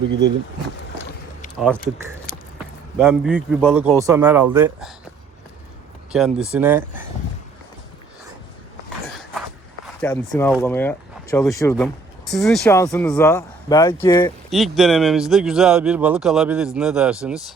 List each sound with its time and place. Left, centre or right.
1.5 s speech: centre
6.1 s speech: centre
9.8 s speech: centre
14.5 s speech: centre